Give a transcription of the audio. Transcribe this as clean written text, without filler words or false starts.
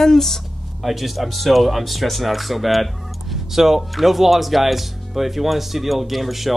I'm stressing out so bad. So, no vlogs, guys, but if you want to see the old gamer show,